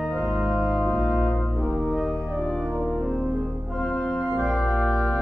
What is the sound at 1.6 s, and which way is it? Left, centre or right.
Music, centre.